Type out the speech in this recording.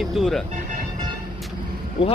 Pintura. O